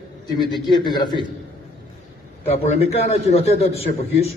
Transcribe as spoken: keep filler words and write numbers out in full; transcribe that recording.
Τιμητική επιγραφή. Τα πολεμικά ανακοινοθέντα της εποχής.